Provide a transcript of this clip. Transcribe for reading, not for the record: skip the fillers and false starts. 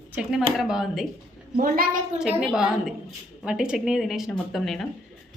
చట్నీ మాత్రం బాగుంది. బోండా. చట్నీ బాగుంది. వట్టి చట్నీ తినేసిన మొత్తం నేను.